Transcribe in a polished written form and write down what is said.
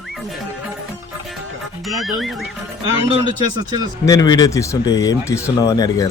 నేను వీడియో తీస్తుంటే ఏం తీస్తున్నావు అని అడిగారు.